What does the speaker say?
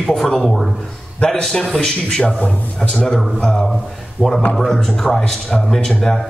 For the Lord. That is simply sheep shuffling. That's another one of my brothers in Christ mentioned that.